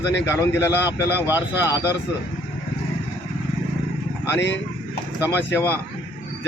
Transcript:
घालून दिलेला आपल्याला वारसा, आदर्श आणि समाजसेवा.